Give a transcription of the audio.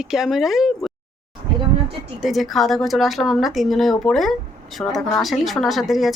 ক্যামেরায়। এটা মনে হচ্ছে। যে খাওয়া দাওয়া করে চলে আসলাম আমরা তিনজনের ওপরে। সোনা তখন আসেনি, সোনা আসার দেরি আছে।